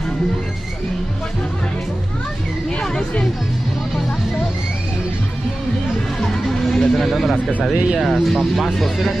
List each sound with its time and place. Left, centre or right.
2.8 s music: centre
6.2 s music: centre
7.7 s speech: centre
8.0 s speech: centre